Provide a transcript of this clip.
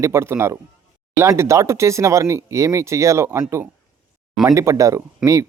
మండిపడుతున్నారు. ఇలాంటి దాటు చేసిన వారిని ఏమి చెయ్యాలో అంటూ మండిపడ్డారు. మీ.